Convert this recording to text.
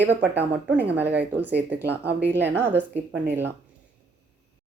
தேவைப்பட்டால் மட்டும் நீங்கள் மிளகாய்த்தூள் சேர்த்துக்கலாம். அப்படி இல்லைன்னா அதை ஸ்கிப் பண்ணிடலாம்.